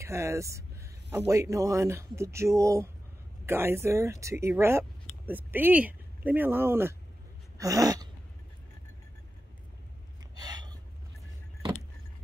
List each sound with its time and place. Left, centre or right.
0.0 s speech: centre
7.5 s a sound: centre
10.3 s gasp: centre